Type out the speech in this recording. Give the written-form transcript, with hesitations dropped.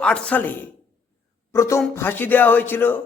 সালে প্রথম ফাঁসি দেওয়া হয়েছিল।